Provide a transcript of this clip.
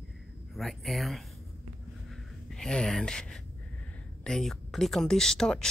right now, and then you click on this touch.